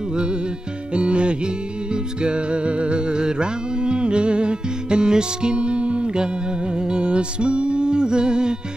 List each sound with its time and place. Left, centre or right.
0.1 s music: right